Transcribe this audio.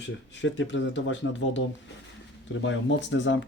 Się świetnie prezentować nad wodą, które mają mocne zamki.